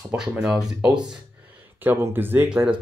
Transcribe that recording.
Habe auch schon meine Auskerbung gesägt. Leider ist